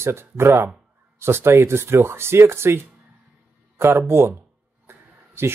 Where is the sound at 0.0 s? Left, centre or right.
Right.